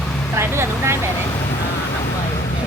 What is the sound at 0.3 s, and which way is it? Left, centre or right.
Vehicle, right.